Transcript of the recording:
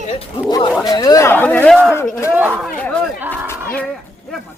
એ.